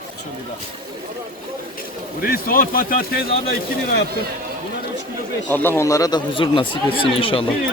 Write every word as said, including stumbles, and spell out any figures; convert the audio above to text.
Burayı soğan patates abla iki lira yaptım. Bunlar üç kilo beş. Allah onlara da huzur nasip etsin inşallah.